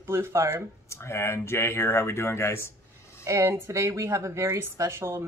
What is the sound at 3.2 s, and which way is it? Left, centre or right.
Speech, right.